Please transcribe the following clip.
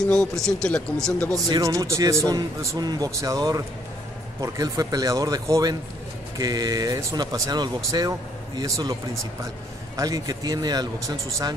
Nuevo presidente de la Comisión de Box. Ciro Nucci es un boxeador, porque él fue peleador de joven, que es un apasionado del boxeo y eso es lo principal. Alguien que tiene al boxeo en su sangre.